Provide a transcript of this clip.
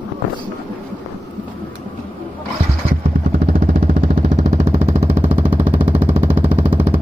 (no speech)